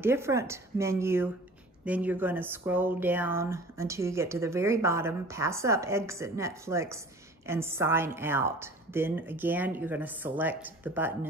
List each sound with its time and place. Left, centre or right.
0.0 s speech: centre